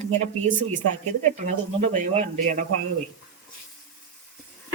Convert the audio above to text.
ഇങ്ങനെ പീസ് പീസാക്കിയത് കിട്ടണം. അതൊന്നുകൂടെ വേവാനുണ്ട് ഇടഭാഗമേ.